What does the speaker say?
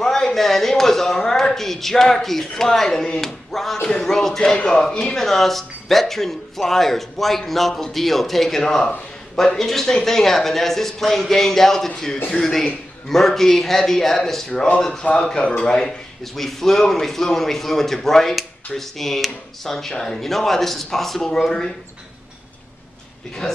Right, man, it was a herky-jerky flight. I mean, rock and roll takeoff. Even us veteran flyers, white knuckle deal taking off. But interesting thing happened as this plane gained altitude through the murky, heavy atmosphere, all the cloud cover, right, is we flew and we flew and we flew into bright, pristine sunshine. And you know why this is possible, Rotary? Because